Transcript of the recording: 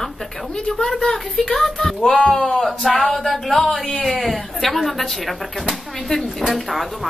Perché, oh mio Dio, guarda che figata! Wow, ciao da Glorie! Stiamo andando a cena perché praticamente in realtà domani